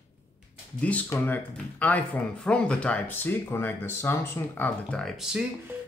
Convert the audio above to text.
Disconnect the iPhone from the Type-C, connect the Samsung at the Type-C.